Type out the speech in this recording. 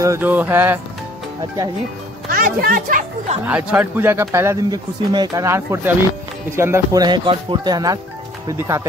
जो है आज क्या है जी? आज छठ पूजा। आज छठ पूजा का पहला दिन की खुशी में एक अनार फोड़ते हैं। अभी इसके अंदर फोड़े हैं, एक और फोड़ते हैं अनार, फिर दिखाते।